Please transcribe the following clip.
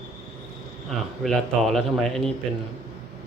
เวลาต่อแล้วทำไมไอ้นี่เป็น